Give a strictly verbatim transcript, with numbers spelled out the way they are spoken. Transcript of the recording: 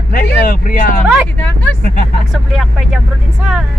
Nay, uh, Priya. Ay! Agsubli ak pa dyan bro din sa.